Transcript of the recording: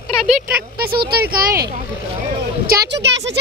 अभी ट्रक पे से उतर गए। चाचू कैसे?